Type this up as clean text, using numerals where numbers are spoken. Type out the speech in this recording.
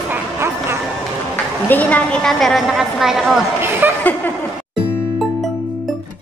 Hindi niyo nakikita pero nakasmile ako.